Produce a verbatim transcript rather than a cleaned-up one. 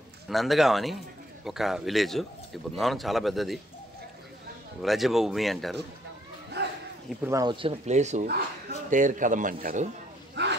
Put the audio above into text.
నందగాం అని ఒక విలేజ్. ఈ బృందావనం చాలా పెద్దది, వ్రజభూమి అంటారు. ఇప్పుడు మనం వచ్చిన ప్లేసు తేర్ కదం అంటారు.